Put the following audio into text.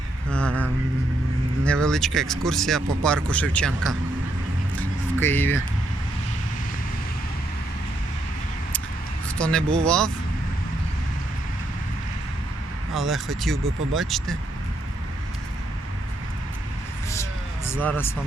Невеличка екскурсія по парку Шевченка в Києві. Хто не бував, але хотів би побачити. Зараз вам.